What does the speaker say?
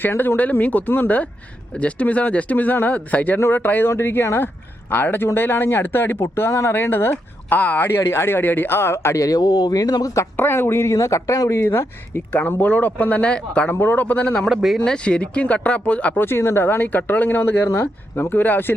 ചേട്ടന്റെ ചൂണ്ടയിൽ മീൻ കൊത്തുന്നുണ്ട്. Just മിസ്സാണ്, just മിസ്സാണ്. സൈചേട്ടന്റെ കൂടെ ട്രൈ ചെയ്തുകൊണ്ടിരിക്കുകയാണ്. ആരുടെ ചൂണ്ടയിലാണ് ഇനി അടുത്ത അടി പൊട്ടുക എന്നാണ് അറിയേണ്ടത്. ആ അടി അടി അടി അടി അടി ആ അടി അടി. ഓ, വീണ്ടും നമുക്ക് കട്ടറയാണ് കുടുങ്ങിയിരിക്കുന്നത്, കട്ടറയാണ് കുടുങ്ങിയിരിക്കുന്നത്. ഈ കണമ്പോളോടൊപ്പം തന്നെ നമ്മുടെ ബെയിലിനെ ശരിക്കും കട്ടറ അപ്രോച്ച് ചെയ്യുന്നുണ്ട്. അതാണ് ഈ കട്ടറുകൾ ഇങ്ങനെ വന്ന് കയറുന്നത്. നമുക്ക് ഇവരെ ആവശ്യമില്ല.